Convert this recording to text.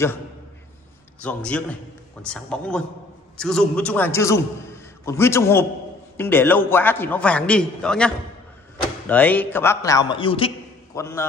Chưa? Giòn giếng này còn sáng bóng luôn, chưa dùng, nói chung hàng chưa dùng, còn nguyên trong hộp, nhưng để lâu quá thì nó vàng đi các bác nhá. Đấy, các bác nào mà yêu thích con.